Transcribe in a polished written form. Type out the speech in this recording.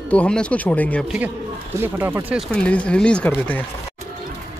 तो हमने इसको छोड़ेंगे अब, ठीक है। चलिए फटाफट से इसको रिलीज़ कर देते हैं।